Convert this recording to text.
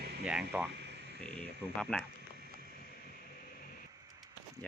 Và an toàn thì phương pháp nào?